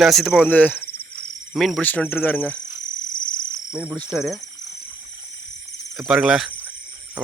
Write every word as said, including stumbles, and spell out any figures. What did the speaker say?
சித்தப்பா வந்து மீன் பிடிச்சிட்டு வந்துட்டுருக்காருங்க. மீன் பிடிச்சிட்டாரு பாருங்களேன்.